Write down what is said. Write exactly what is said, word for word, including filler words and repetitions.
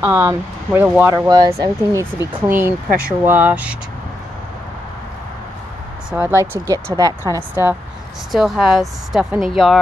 Um, where the water was. Everything needs to be cleaned, pressure washed. So I'd like to get to that kind of stuff. Still has stuff in the yard.